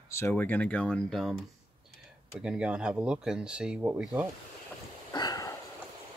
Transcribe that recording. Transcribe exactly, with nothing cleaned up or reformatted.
So we're gonna go and um, we're gonna go and have a look and see what we got.